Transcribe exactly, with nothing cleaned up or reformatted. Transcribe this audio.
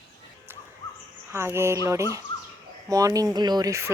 ಹಾಗೆ ಇಲ್ಲಿ ನೋಡಿ, ಮಾರ್ನಿಂಗ್ ಗ್ಲೋರಿ.